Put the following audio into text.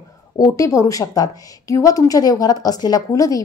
ओटी भरू शकतात किंवा तुमच्या देवघरात असलेल्या कुलदेवी.